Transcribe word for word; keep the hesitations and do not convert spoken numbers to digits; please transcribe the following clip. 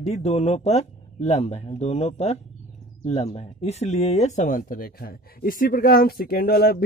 D दोनों पर लंब है, दोनों पर लंब है, इसलिए ये समांतर रेखा है। इसी प्रकार हम सेकेंड वाला भी।